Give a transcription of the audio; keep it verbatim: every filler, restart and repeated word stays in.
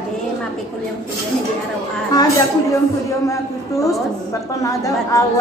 Mapi كل يوم كل يوم hindi araw-araw. هذا كل يوم كل يوم اكل توست بطن هذا.